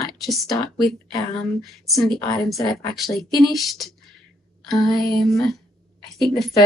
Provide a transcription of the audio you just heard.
Might just start with some of the items that I've actually finished. I think the